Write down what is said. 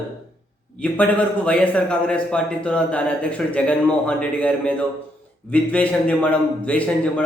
ఇప్పటి వరకు వైఎస్ఆర్ కాంగ్రెస్ పార్టీతో దాని అధ్యక్షుడు జగన్మోహన్ రెడ్డి గారి మీద విద్వేషం జిమ్మడం, ద్వేషం జిమ్మడం.